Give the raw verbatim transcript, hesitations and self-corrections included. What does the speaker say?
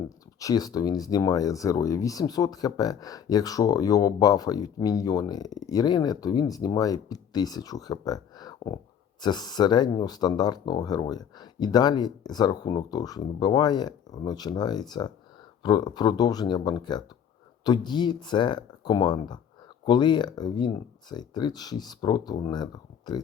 Чисто він знімає з героя вісімсот хп. Якщо його бафають міньйони Ірини, то він знімає під тисячу хп. О, це з середнього стандартного героя. І далі, за рахунок того, що він вбиває, починається продовження банкету. Тоді це команда. Коли він цей тридцять шість спротиву недугом,